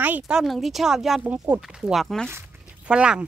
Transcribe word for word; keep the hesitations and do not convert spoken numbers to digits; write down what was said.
อีกต้นหนึ่งที่ชอบยอดมงกุฎหวกนะ ฝรั่ง